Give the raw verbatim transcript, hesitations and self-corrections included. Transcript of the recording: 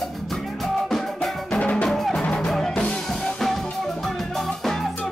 Take it on down, down, down. Gonna put it on, gonna put it on.